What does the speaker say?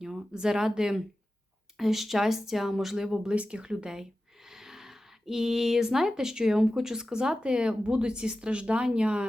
Заради щастя, можливо, близьких людей. І знаєте, що я вам хочу сказати? Будуть ці страждання.